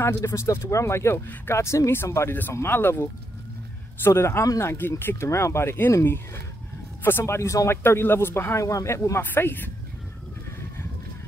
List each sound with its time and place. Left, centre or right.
0.0 s speech: left
9.2 s speech: left